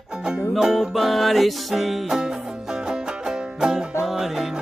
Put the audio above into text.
Nobody sees, nobody.